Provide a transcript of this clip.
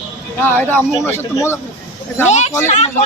না, এটা আমি ওনার সাথে মজা করি। এটা আমার কলিগ।